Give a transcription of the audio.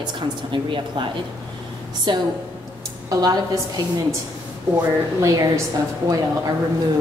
It's constantly reapplied. So a lot of this pigment or layers of oil are removed.